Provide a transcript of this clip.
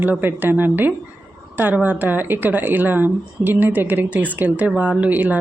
పెట్టానండి. తర్వాత ఇక్కడ ఇలా గిన్నె దగ్గరికి తీసుకెళ్తే వాళ్ళు ఇలా.